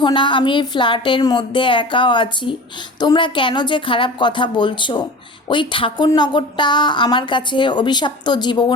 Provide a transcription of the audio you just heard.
না, আমি এই ফ্ল্যাটের মধ্যে একাও আছি। তোমরা কেন যে খারাপ কথা বলছো? ওই ঠাকুরনগরটা আমার কাছে অভিশপ্ত জীবন।